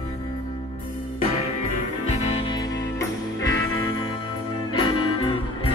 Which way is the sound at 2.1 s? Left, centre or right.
Centre.